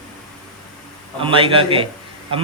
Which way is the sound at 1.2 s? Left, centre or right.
Centre.